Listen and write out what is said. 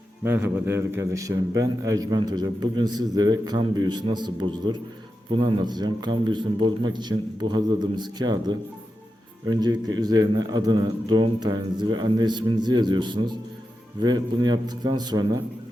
Merhaba değerli kardeşlerim, ben Ercüment Hoca. Bugün sizlere kan büyüsü nasıl bozulur bunu anlatacağım. Kan büyüsünü bozmak için bu hazırladığımız kağıdı öncelikle üzerine adını, doğum tarihinizi ve anne isminizi yazıyorsunuz. Ve bunu yaptıktan sonra